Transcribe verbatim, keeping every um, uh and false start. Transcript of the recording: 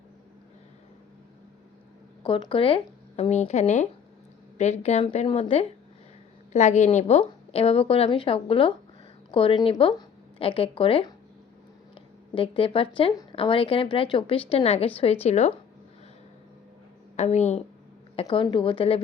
Coat করে আমি এখানে ব্রেড ক্রাম্পের মধ্যে লাগিয়ে নিব। এভাবে করে আমি সবগুলো করে নিব এক এক করে। দেখতে পাচ্ছেন আমার এখানে প্রায় চব্বিশটা নাগেটস হয়েছিল। আমি এখন ডুবো তেলে।